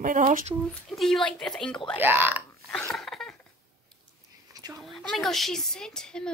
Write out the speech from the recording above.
My nostrils. Do you like this angle better? Yeah. Oh my gosh, she sent him.